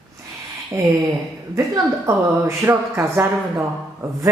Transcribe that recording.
Wygląd ośrodka zarówno